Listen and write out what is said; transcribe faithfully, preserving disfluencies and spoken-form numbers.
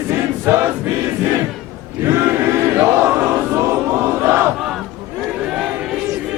Söz bizim. Yürüyoruz umuda.